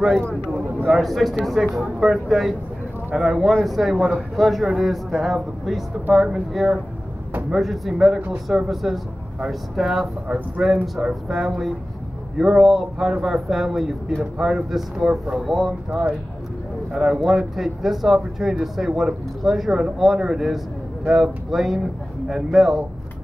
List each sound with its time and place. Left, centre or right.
0.8 s speech: centre
15.0 s speech: centre
15.4 s speech: centre